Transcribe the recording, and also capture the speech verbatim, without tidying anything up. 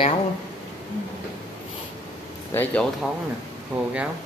Ráo để chỗ thoáng nè, khô ráo.